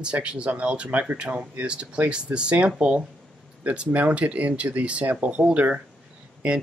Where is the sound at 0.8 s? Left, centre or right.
Right.